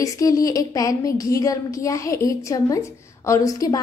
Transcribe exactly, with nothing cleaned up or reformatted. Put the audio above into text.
इसके लिए एक पैन में घी गर्म किया है एक चम्मच, और उसके बाद।